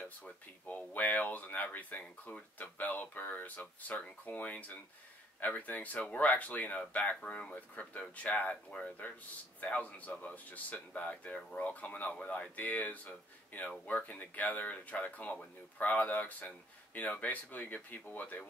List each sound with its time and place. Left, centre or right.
0.2 s speech: left